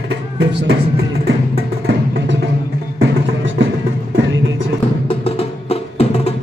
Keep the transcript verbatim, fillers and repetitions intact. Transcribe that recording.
ખૂબ સરસ રીતે આજનો આ માર્ચ પાસ્ટ થઈ રહી છે.